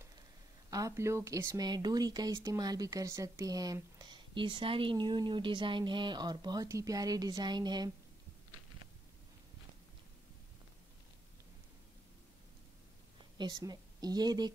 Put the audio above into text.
आप लोग इसमें डोरी का इस्तेमाल भी कर सकते हैं। ये सारी new new design है और बहुत ही प्यारे डिज़ाइन है। इसमें ये देख।